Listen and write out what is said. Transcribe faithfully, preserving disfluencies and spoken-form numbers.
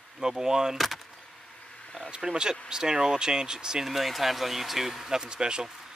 Mobil one. Uh, that's pretty much it. Standard oil change. Seen it a million times on YouTube. Nothing special.